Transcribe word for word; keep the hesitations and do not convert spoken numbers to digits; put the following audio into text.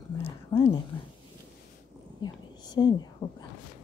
برحمن من. یا خیلی خوبه.